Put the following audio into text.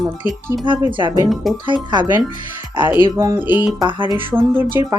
মধ্যে কিভাবে যাবেন, কোথায় খাবেন এবং এই পাহাড়ের সৌন্দর্যের।